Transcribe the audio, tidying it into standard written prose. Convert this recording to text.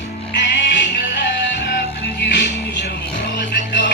Anger, love, confusion, roads that go.